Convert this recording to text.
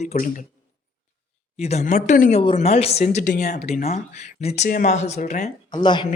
கொள்ளுங்கள். இதை மட்டும் நீங்கள் ஒரு நாள் செஞ்சிட்டீங்க அப்படின்னா நிச்சயமாக சொல்கிறேன், அல்லாஹ்.